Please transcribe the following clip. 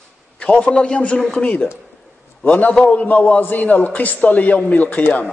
Kofirlarga ham zulm qilmaydi. Va nada'ul mawazinal qista li yawmil qiyamah.